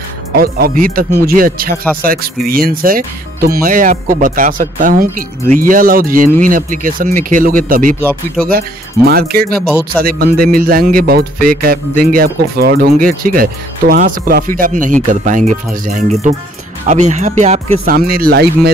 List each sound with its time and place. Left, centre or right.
0.4 s speech: right